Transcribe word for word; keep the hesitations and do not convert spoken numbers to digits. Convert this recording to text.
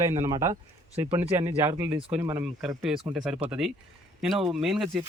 అయిందనమాట. సో ఇప్పటి నుంచి అన్ని జాగ్రత్తలు తీసుకొని మనం కరెక్ట్ వేసుకుంటే సరిపోతుంది. నేను మెయిన్గా చెప్.